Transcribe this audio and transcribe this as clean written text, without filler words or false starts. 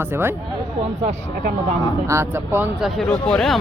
আছে ভাই? 50-51 দাম আছে। আচ্ছা, 50-এর উপরে।